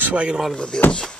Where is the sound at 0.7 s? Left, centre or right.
Centre.